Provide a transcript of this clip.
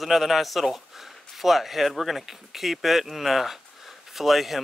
Another nice little flathead. We're gonna keep it and fillet him.